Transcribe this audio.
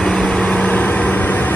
(no speech)